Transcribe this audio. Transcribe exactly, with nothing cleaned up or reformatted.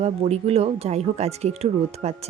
বড়িগুলো যাই হোক আজকে একটু রোদ পাচ্ছে।